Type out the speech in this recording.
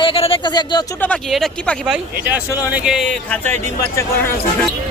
এখানে দেখতেছি একজন ছোট পাখি, এটা কি পাখি ভাই? এটা আসলে অনেকে খাঁচায় ডিম বাচ্চা করানো।